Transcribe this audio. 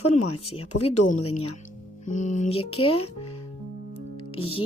Інформація, повідомлення, яке є.